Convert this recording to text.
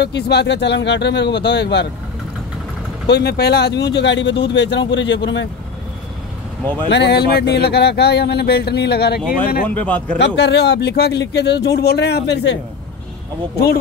किस बात का चालान काट रहे हो मेरे को बताओ एक बार। कोई मैं पहला आदमी हूँ जो गाड़ी पे दूध बेच रहा हूँ पूरे जयपुर में। मैंने हेलमेट नहीं लगा रखा या मैंने बेल्ट नहीं लगा रखी। मैंने फोन पे बात कर रहे हो? कब कर रहे हो आप? लिखवा के लिख के दे दो। झूठ बोल रहे हैं आप मेरे से। झूठ।